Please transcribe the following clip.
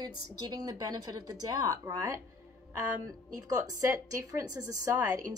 Giving the benefit of the doubt, right? You've got set differences aside in